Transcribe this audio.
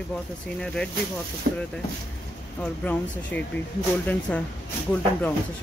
बहुत हसीन है, रेड भी बहुत खूबसूरत है और ब्राउन सा शेड भी, गोल्डन ब्राउन सा।